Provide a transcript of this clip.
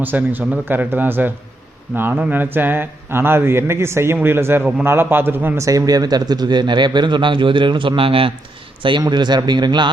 Sir, நீங்கள் சொன்னது correct தான் சார். நானும் நினச்சேன், ஆனால் அது என்றைக்கு செய்ய முடியல சார். ரொம்ப நாளாக பார்த்துட்டு இருக்கோம், இன்னும் செய்ய முடியாமல் தடுத்துட்டு இருக்கு. நிறைய பேரும் சொன்னாங்க, ஜோதிடர்களும் சொன்னாங்க, செய்ய முடியல சார் அப்படிங்கிறீங்களா?